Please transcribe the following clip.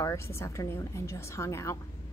Hours this afternoon and just hung out.